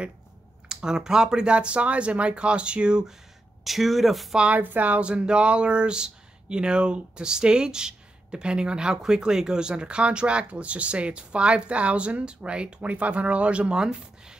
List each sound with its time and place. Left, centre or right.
0.7 s speech: centre
3.6 s speech: centre
4.6 s speech: right; by 14.3 s centre